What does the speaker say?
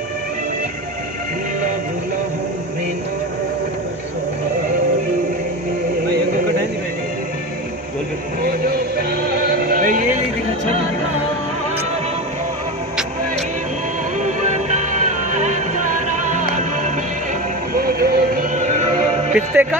भाई, ये नहीं दिखा, छोटी दिखा। पिस्ते का।